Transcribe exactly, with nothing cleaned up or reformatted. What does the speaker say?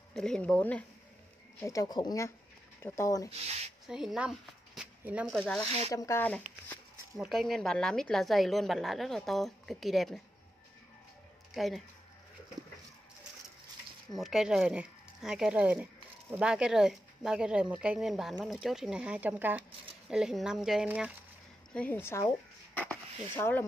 Đây là hình bốn này. Đây chậu khủng nhá, chậu to này. Sang hình năm. Hình năm có giá là hai trăm k này. Một cây nguyên bản lá mít lá dày luôn, bản lá rất là to, cực kỳ đẹp này. Cây này. Một cây rời này, hai cây rời này và ba cây rời, ba cây rời, một cây nguyên bản mà nó chốt thì này hai trăm k. Đây là hình năm cho em nha. Đây hình sáu. Hình sáu là